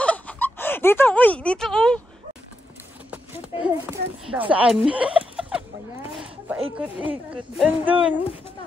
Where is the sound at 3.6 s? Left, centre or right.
Centre.